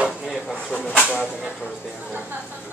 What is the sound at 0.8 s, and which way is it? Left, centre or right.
Speech, left.